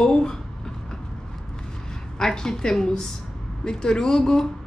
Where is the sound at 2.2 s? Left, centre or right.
Centre.